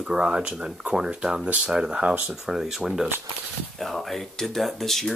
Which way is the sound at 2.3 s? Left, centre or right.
Centre.